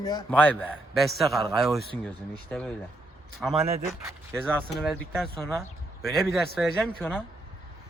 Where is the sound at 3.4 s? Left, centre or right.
Centre.